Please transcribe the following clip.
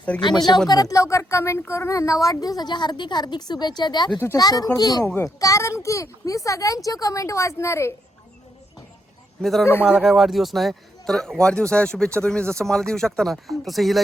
आणि लवकरात लवकर कमेंट करून ह्यांना वाढदिवसाच्या हार्दिक हार्दिक शुभेच्छा द्या. रे, तू चष्मा खरंच घेऊ नको गं. कारण की मी सगळ्यांचे कमेंट वाचणार आहे. मित्रांनो, माझा काय वाढदिवस नाही, तर वाढदिवसाच्या शुभेच्छा तुम्ही जसं मला देऊ शकता ना, तसं हिला.